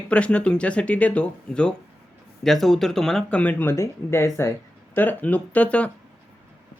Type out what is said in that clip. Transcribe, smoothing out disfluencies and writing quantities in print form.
एक प्रश्न तुमच्यासाठी देतो, ज्याचं उत्तर तुम्हाला कमेंटमध्ये द्यायचं आहे. तर नुकतंच